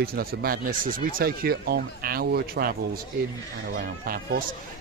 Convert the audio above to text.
And utter madness as we take you on our travels in and around Paphos.